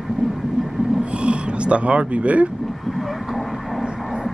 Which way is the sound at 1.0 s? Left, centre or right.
Right.